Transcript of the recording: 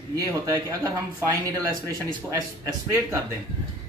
ये होता है कि अगर हम fine needle aspiration इसको एस्पिरेट कर दें।